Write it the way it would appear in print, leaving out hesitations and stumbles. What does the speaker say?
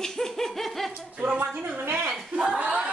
ถูกรางวัลที่หนึ่งนะแม่